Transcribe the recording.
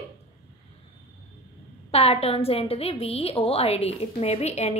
Patterns ఏంటిది? VOID. It may be any.